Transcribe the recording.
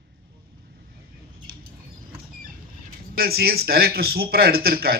Scenes director சூப்பராக எடுத்திருக்காரு.